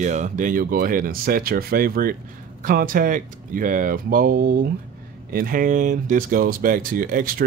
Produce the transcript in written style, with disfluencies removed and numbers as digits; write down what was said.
Yeah, then you'll go ahead and set your favorite contact. You have Mole in hand. This goes back to your extra.